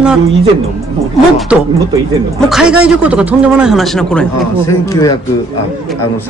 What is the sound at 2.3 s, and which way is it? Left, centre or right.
Speech, centre.